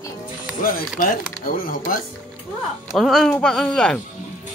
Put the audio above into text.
Wala na expire? Ay, wala na hupas? Ano pa ano yan?